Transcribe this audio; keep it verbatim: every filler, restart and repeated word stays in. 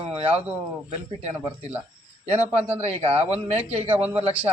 ಯಾವುದು ಬೆನಿಫಿಟ್ ಏನು ಬರ್ತಿಲ್ಲ. ಏನಪ್ಪ ಅಂತಂದರೆ ಈಗ ಒಂದು ಮೇಕೆ ಈಗ ಒಂದೂವರೆ ಲಕ್ಷ.